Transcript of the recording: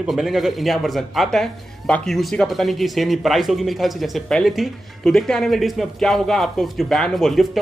को मिलेंगे अगर इंडिया वर्जन आता है। बाकी यूसी का पता नहीं कि सेम ही प्राइस होगी मेरे ख्याल से जैसे पहले थी। तो देखते हैं आने वाले डेज में अब क्या होगा, आपको जो बैन है वो लिफ्ट।